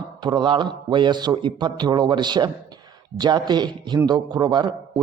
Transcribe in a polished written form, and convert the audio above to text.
ಪುರದಾಳ್, ವಯಸ್ಸು 27 ವರ್ಷ, ಜಾತಿ ಹಿಂದೂ ಕುರುಬರ್.